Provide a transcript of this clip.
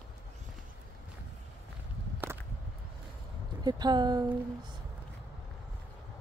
Hippos.